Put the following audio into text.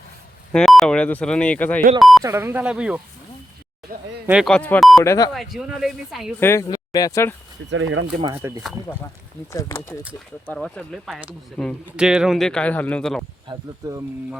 हे एवढ्या दुसरं नाही, एकच आहे. चढण झाला भैयो. हे कॉचपट एवढ्याचा. जीवन आलोय मी सांगितलं. हे लवड्या, चढ. ते चढ, इकडं ते हातात दे. बाबा, मी चढलोय, परवा चढलोय, पायात घुसले. ते राहून दे, काय झालं नव्हतं. हातलं तर.